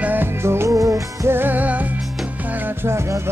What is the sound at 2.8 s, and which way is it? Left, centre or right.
Music, right.